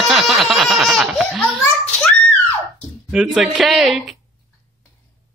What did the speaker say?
It's a cake.